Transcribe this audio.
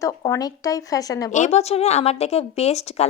অনেকটাই ফ্যাশনেবল। এই বছরে আমার দেখে বেস্ট।